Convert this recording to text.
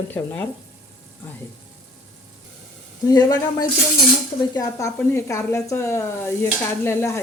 ठेवणार आहे. तर हे बघा मैत्रिणी, मस्तपैकी आता आपण हे कारल्याचं हे काढलेलं आहे.